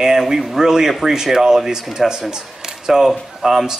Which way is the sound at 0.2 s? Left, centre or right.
Centre.